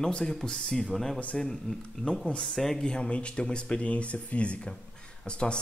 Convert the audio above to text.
Não seja possível, né? Você não consegue realmente ter uma experiência física. A situação